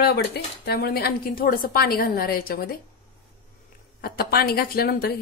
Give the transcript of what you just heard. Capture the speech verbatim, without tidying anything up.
आवडते, त्यामुळे मी आणखीन थोडंसं पाणी घालणार आहे याच्यामध्ये. आता पाणी घातल्यानंतर.